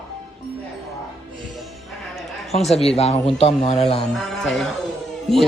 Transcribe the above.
ห้องสวีทหวานของคุณต้อมน้อยละลาน ใส่ นี่